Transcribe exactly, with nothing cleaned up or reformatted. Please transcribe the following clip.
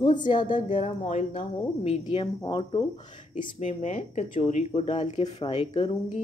बहुत ज़्यादा गर्म ऑयल ना हो, मीडियम हॉट हो। इसमें मैं कचौरी को डाल के फ्राई करूँगी।